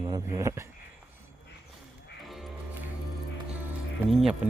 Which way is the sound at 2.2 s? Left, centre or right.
Centre.